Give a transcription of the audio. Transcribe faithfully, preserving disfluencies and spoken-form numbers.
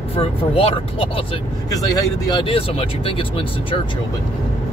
for, for water closet because they hated the idea so much. You'd think it's Winston Churchill, but.